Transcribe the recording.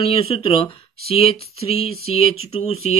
સૂત્ર CH3 CH2 CH.